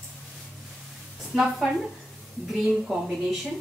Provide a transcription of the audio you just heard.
Snuff and green combination.